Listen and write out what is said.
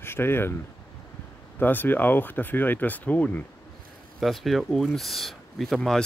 Stehen, dass wir auch dafür etwas tun, dass wir uns wieder mal